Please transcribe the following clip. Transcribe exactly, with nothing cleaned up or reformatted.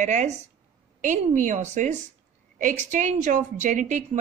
Whereas in meiosis, exchange of genetic